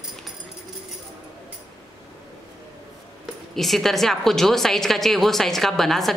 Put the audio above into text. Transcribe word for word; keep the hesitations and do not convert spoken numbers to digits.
इसी तरह से आपको जो साइज का चाहिए वो साइज का आप बना सकते।